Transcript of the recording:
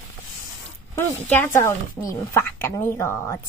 咁而家就研發緊呢個。